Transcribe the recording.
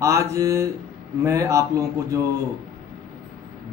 आज मैं आप लोगों को जो